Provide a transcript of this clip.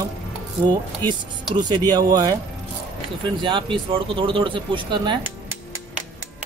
वो इस स्क्रू से दिया हुआ है। तो फ्रेंड्स यहाँ पे इस रॉड को थोड़े थोड़े से पुश करना है।